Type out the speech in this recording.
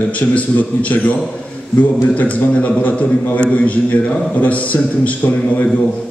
Przemysłu Lotniczego. Byłoby tak zwane laboratorium małego inżyniera oraz Centrum Szkoleń Małego